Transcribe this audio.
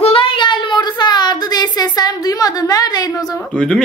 Okuldan geldim, orada sana Arda diye seslendim, duymadın. Neredeydin o zaman? Duydum.